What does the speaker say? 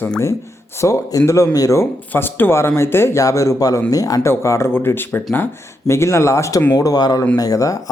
ఉంది. సో ఇందులో మీరు ఫస్ట్ వారం అయితే 50 రూపాయలు ఉంది, అంటే ఒక ఆర్డర్ కూడా ఇడిచిపెట్టిన. మిగిలిన లాస్ట్ 3 వారాలు ఉన్నాయి కదా.